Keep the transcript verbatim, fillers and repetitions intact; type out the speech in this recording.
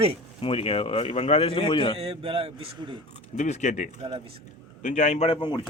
മുരി, ബംഗ്ലാദേശിൽ മുരി. ഇത് ബിസ്ക്കറ്റ്. ഇതും ചായമ്പാടെ ഇപ്പം കുടിച്ചു.